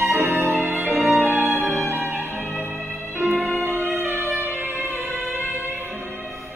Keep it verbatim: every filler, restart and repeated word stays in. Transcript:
(no speech)